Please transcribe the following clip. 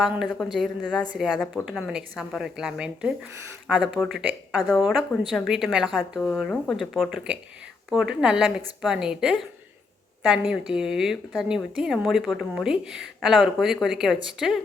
வாங்கினது கொஞ்சம் இருந்ததா, சரி அதை போட்டு நம்ம இன்றைக்கி சாம்பார் வைக்கலாமேன்ட்டு அதை போட்டுட்டேன். அதோட கொஞ்சம் வீட்டு மிளகாத்தூளும் கொஞ்சம் போட்டிருக்கேன். போட்டு நல்லா மிக்ஸ் பண்ணிவிட்டு தண்ணி ஊற்றி நான் மூடி போட்டு மூடி நல்லா ஒரு கொதி கொதிக்க வச்சுட்டு.